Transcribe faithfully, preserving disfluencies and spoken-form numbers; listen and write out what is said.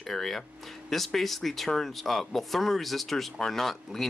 Area. This basically turns, uh, well, thermoresistors are not linear.